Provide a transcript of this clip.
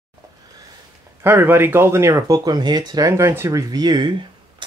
Hi everybody, Golden Era Bookworm here. Today I'm going to review